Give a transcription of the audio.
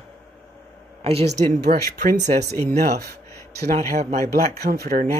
I just didn't brush Princess enough to not have my black comforter now.